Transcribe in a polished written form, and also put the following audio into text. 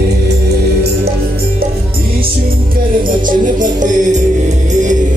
यीशु कर वचन बतेरे।